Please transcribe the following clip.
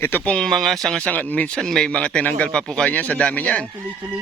Ito pong mga sanga-sanga, minsan may mga tinanggal pa po kayo niyan sa dami niyan. Tuloy-tuloy.